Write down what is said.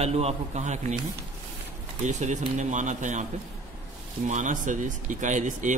Value आपको कहाँ रखनी है, ये जो सदिश हमने माना था यहाँ पे, तो माना सदिश इकाई सदिश ए।